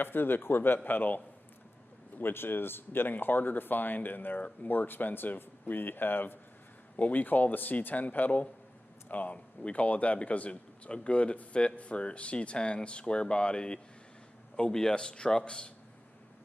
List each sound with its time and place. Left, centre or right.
0.0 s a man's voice: left
7.0 s speech: left; by 15.7 s centre